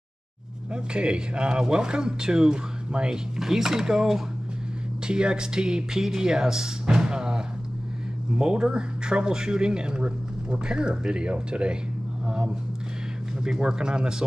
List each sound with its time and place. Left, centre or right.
0.9 s speech: right
3.3 s speech: centre; by 11.8 s right
13.4 s speech: centre